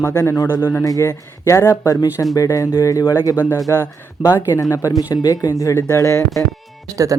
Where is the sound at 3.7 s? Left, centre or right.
Left.